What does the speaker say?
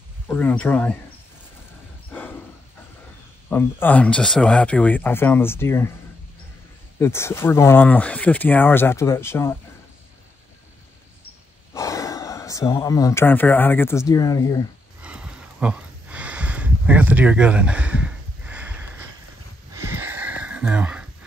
We're gonna try. I'm just so happy I found this deer. We're going on 50 hours after that shot. So I'm gonna try and figure out how to get this deer out of here. Well, I got the deer gutted. Now,